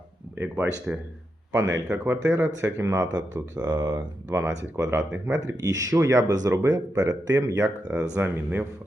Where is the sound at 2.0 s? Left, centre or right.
Right.